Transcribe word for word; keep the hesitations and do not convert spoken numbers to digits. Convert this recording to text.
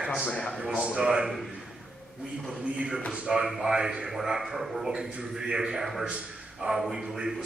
It was done, we believe it was done by, and we're not, per- we're looking through video cameras, uh, we believe it was.